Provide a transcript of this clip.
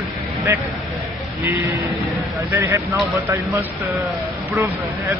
Back. I'm very happy now, but I must prove.